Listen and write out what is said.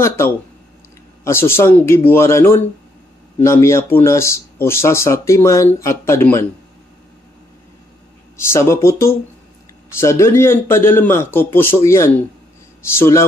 Taw a so sanggibo a ranon na miyaponas o sasatiman a tadman. Sabap oto sa da niyan padalma ko poso iyan so